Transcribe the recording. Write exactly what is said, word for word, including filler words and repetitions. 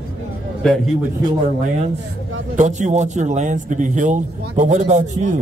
That he would heal our lands? Don't you want your lands to be healed? But what about you?